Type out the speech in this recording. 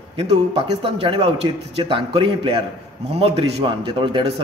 କିନ୍ତୁ ପାକିସ୍ତାନ ଜାଣିବା ଉଚିତ ଯେ ତାଙ୍କରି ହିଁ ପ୍ଲେୟାର ମହମ୍ମଦ ରିଜୱାନ ଯେତେବେଳେ 150।